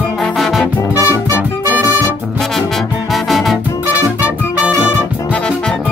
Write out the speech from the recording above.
(no speech)